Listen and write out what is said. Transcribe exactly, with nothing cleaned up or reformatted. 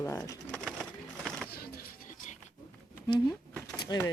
Hı hı. Evet.